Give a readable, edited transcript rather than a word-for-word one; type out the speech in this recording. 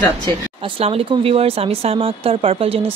যাচ্ছে। আসসালামু আলাইকুম ভিউয়ার্স, আমি সাইমা আক্তার, পার্পল জোনের।